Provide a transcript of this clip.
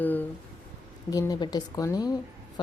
గిన్నె పెట్టేసుకొని.